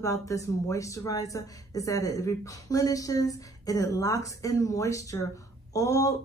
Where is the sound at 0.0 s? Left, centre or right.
Centre.